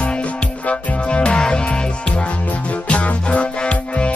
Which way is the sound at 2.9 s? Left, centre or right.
Left.